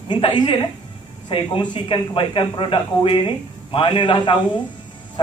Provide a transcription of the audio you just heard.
Minta izin eh. Saya kongsikan kebaikan produk Coway ni. Manalah tahu.